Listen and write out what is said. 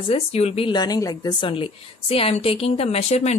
You will be learning like this only. See, I am taking the measurement.